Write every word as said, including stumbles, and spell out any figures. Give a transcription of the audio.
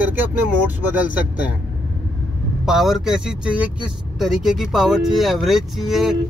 करके अपने मोड्स बदल सकते हैं। पावर कैसी चाहिए, किस तरीके की पावर चाहिए, एवरेज चाहिए।